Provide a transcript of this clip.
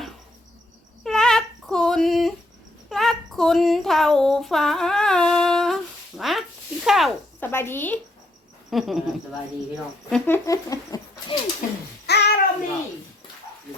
รักคุณ รักคุณเท่าฟ้า มากินข้าวสบายดี สบายดีพี่น้อง อารมณ์ดี